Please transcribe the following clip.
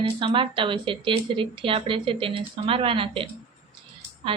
સમારતા હોય છે તે જ રીતથી આપણે છે તેને સમારવાના છે. આ.